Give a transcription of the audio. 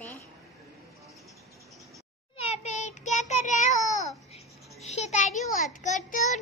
Rabbit क्या कर रहे हो? शैतानी बात करते हो।